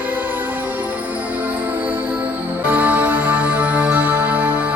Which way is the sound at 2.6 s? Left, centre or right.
Right.